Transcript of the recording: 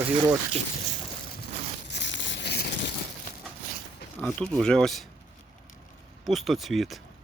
Огірочки. А тут вже ось пустоцвіт.